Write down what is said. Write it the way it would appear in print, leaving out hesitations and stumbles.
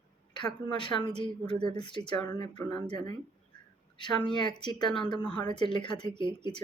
ঠাকুরমা স্বামীজি গুরুদেবের শ্রীচরণে প্রণাম জানাই। স্বামী এক চিত্তানন্দ মহারাজের লেখা থেকে কিছু।